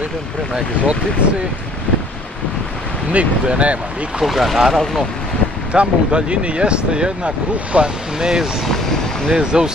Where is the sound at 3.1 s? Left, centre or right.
Right.